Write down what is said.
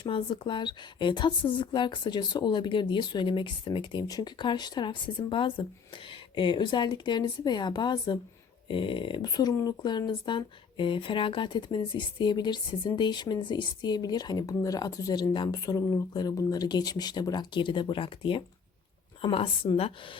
Anlaşmazlıklar, tatsızlıklar kısacası olabilir diye söylemek istemekteyim. Çünkü karşı taraf sizin bazı özelliklerinizi veya bazı bu sorumluluklarınızdan feragat etmenizi isteyebilir, sizin değişmenizi isteyebilir. Hani bunları at üzerinden, bu sorumlulukları, bunları geçmişte bırak, geride bırak diye. Ama aslında